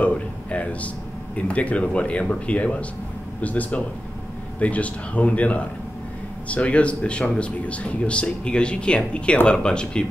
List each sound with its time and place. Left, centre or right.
0.0 s speech: left